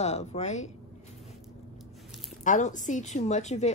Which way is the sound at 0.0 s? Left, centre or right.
Centre.